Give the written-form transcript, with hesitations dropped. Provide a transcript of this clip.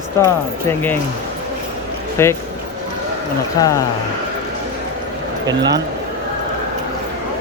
สตาร์เพลงเอง เฟก มูลค่า เป็นล้าน